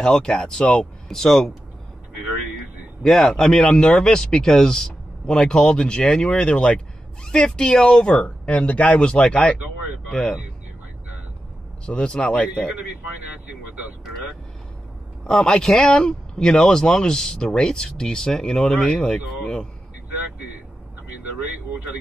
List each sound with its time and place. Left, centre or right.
0.0 s speech: centre
3.0 s speech: centre
11.8 s speech: centre
15.2 s speech: centre